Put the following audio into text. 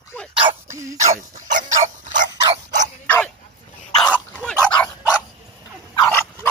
What? Who are these guys? What? What?